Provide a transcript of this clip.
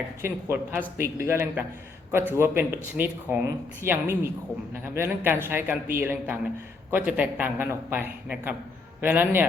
เช่นขวดพลาสติกหรืออะไรต่างๆก็ถือว่าเป็นชนิดของที่ยังไม่มีคมนะครับดังนั้นการใช้การตีอะไรต่างๆเนี่ยก็จะแตกต่างกันออกไปนะครับ เพราะฉะนั้นเนี่ย